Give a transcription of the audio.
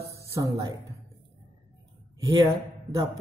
Sunlight. Here the